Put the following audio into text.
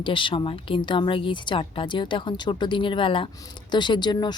সময়, কিন্তু আমরা গিয়েছি 4টা। যেহেতু এখন ছোট দিনের বেলা, তো সেজন্য।